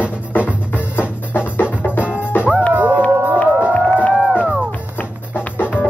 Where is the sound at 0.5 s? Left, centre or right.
Left.